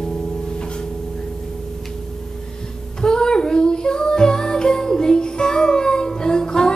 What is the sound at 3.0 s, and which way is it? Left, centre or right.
Music, centre.